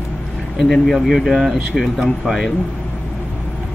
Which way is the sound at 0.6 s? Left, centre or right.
Centre.